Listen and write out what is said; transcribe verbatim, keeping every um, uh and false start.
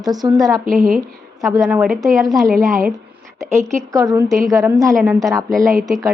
तर सुंदर आपले हे साबुदाणा वडे तयार झालेले आहेत. तर एक एक करून तेल गरम झाल्यानंतर आपल्याला इथे.